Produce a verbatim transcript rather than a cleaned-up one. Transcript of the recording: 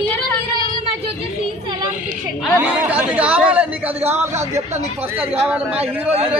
Hero హీరోయిన్ల మధ్య వచ్చే సీన్స్ ఎలా అనిపించాయి? నీకు అది కావాలి, నీకు అది కావాలి కాదు చెప్తాను నీకు ఫస్ట్ అది కావాలి. మా హీరో హీరో.